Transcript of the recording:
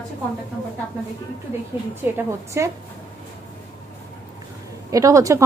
Contact নাম্বারটা আপনাদেরকে একটু দেখিয়ে দিচ্ছি। এটা হচ্ছে।